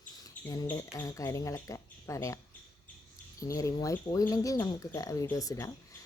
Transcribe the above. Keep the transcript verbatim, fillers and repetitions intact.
ഞാൻ എന്റെ കാര്യങ്ങളൊക്കെ പറയാം. ഇനി റിമൂവ് ആയി പോയില്ലെങ്കിൽ നമുക്ക് വീഡിയോസ് ഇടാം.